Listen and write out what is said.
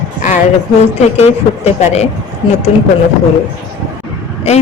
আর ভুল থেকেই ফুটতে পারে নতুন কোনো ফুল। এই।